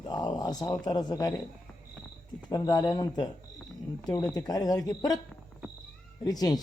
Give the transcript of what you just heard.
असं अवताराचं कार्य तिथपर्यंत आल्यानंतर तेवढं ते कार्य झालं की परत रिचेंज.